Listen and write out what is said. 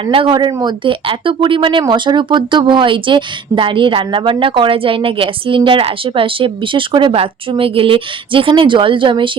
রান্নাঘরের মধ্যে এত পরিমাণে মশার উপদ্রব হয় যে দাঁড়িয়ে রান্নাবান্না করা যায় না। গ্যাস সিলিন্ডার আশেপাশে, বিশেষ করে বাথরুমে গেলে যেখানে জল জমে।